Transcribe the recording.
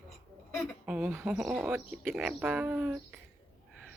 Oo, tipine bak.